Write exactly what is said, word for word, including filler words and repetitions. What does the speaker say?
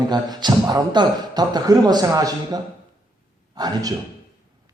참 아름답다 그런만 생각하십니까? 아니죠.